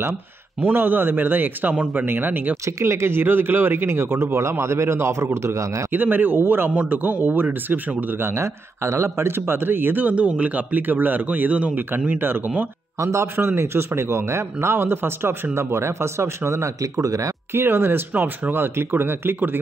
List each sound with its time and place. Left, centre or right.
0.6 s speech: right
2.6 s speech: right
5.9 s speech: right
12.1 s speech: right
13.0 s a man's voice: right
13.4 s speech: right
17.0 s speech: right
17.5 s speech: right